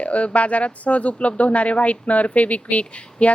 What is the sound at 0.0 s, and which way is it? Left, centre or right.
A woman's voice, left.